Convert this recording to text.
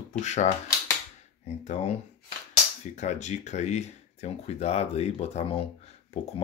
Puxar. Então, fica a dica aí, ter um cuidado aí, botar a mão um pouco.